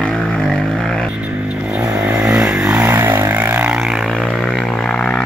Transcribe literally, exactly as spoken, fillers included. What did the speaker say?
(no speech)